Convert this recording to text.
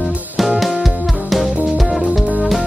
(no speech)